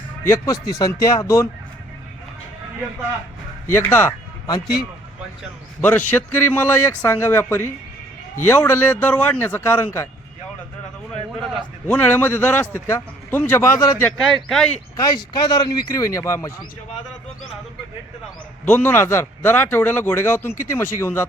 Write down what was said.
1.35. आणि त्या दोन? 1.10. आणि ती? बरं, शेतकरी मला एक सांगा व्यापारी, एवढले दर वाढण्याचं कारण काय? उन्हाळ्यामध्ये दर असतात का तुमच्या बाजारात? या काय काय काय काय दराने विक्री होईल या बा म्हशीची? 2-2 हजार. दर आठवड्याला घोडेगावातून किती म्हशी घेऊन जात?